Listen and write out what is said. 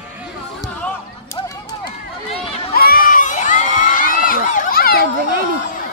Ya, ini.